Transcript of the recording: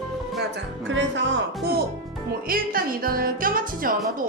맞아. 그래서 꼭 뭐 1단, 2단을 껴맞추지 않아도.